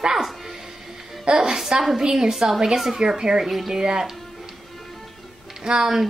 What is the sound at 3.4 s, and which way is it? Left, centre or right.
Speech, centre.